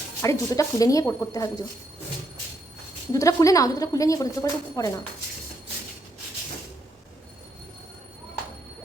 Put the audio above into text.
আরে জুতোটা খুলে নিয়ে করতে হয় পুজো। জুতোটা খুলে নাও, জুতোটা খুলে নিয়ে করতে, জুতো পরে তো পরে না।